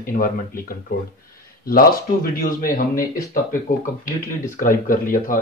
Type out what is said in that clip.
Environmentally controlled. Last two videos में हमने इस टॉपिक को कंप्लीटली डिस्क्राइब कर लिया था।